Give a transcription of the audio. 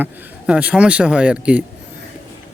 সমস্যা হয় আর কি।